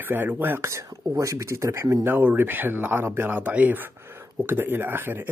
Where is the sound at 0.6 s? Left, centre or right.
Right.